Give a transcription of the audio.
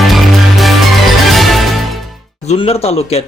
जुन्नर तालुक्यात.